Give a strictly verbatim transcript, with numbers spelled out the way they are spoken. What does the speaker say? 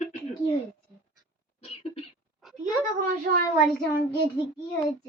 ঠিকই হয়েছে। তুইও তো কোনো সময় বলিস আমাকে ঠিকই হয়েছে।